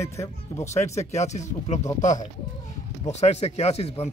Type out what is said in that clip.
थे कि बॉक्साइट से क्या चीज़ उपलब्ध होता है, बॉक्साइट से क्या चीज़ बनता।